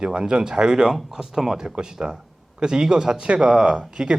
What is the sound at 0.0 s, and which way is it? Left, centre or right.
Speech, right.